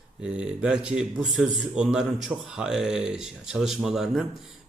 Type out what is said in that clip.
Belki bu söz onların çok çalışmalarını